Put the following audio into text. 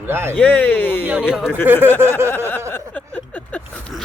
ได้ เย้